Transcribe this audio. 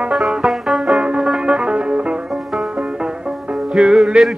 Two little